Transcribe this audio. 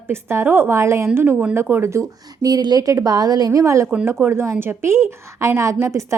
ఆజ్ఞాపిస్తారో వాళ్ళ యందు నువ్వు ఉండకూడదు, నీ రిలేటెడ్ బాధలేమి వాళ్ళకు ఉండకూడదు అని చెప్పి ఆయన ఆజ్ఞాపిస్తారు.